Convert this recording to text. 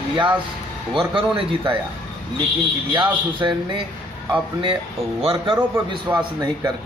इलियास वर्करों ने जिताया, लेकिन इलियास हुसैन ने अपने वर्करों पर विश्वास नहीं कर।